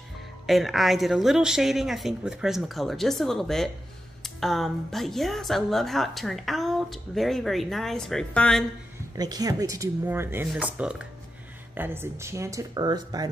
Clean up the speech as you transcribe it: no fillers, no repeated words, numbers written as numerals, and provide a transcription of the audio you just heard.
And I did a little shading, I think, with Prismacolor, just a little bit. But yes, I love how it turned out. Very, very nice, very fun. And I can't wait to do more in this book. That is Enchanted Earth by